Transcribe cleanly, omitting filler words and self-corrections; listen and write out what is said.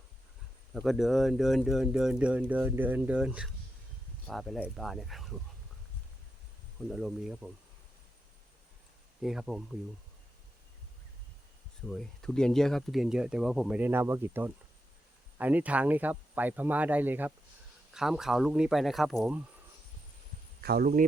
แล้วก็เดินเดินเดินเดินเดินเดินเดินเดิน ปลาไปแล้วไอ้บ้าเนี่ย คนอารมณ์ดีครับผม นี่ครับผมวิว สวยทุเรียนเยอะครับทุเรียนเยอะแต่ว่าผมไม่ได้นับว่ากี่ต้น อันนี้ทางนี้ครับ ไปพม่าได้เลยครับ ข้ามเขาลูกนี้ไปนะครับผม เขาลูกนี้